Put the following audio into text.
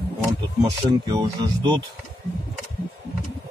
Вон тут машинки уже ждут.